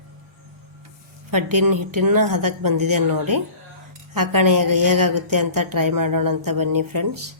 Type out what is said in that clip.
ಪಡ್ಡಿನ ಹಿಟ್ಟಿನ ಹದಕ್ಕೆ ಬಂದಿದೆ ನೋಡಿ. ಹಾಕೋಣ, ಹೇಗಾಗುತ್ತೆ ಅಂತ ಟ್ರೈ ಮಾಡೋಣ ಅಂತ ಬನ್ನಿ ಫ್ರೆಂಡ್ಸ್.